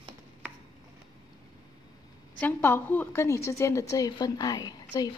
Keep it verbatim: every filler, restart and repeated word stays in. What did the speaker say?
想保护跟你之间的这一份爱，这一份。